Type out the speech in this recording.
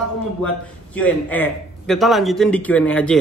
Aku mau buat Q&A. Kita lanjutin di Q&A aja.